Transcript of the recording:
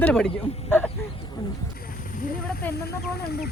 പഠിക്കും. ഇവിടെ തെന്നുന്ന പോലെ ഉണ്ട്.